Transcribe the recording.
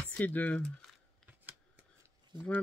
C'est de... Voilà.